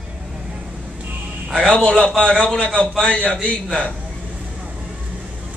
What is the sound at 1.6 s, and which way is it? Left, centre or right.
A man's voice, centre.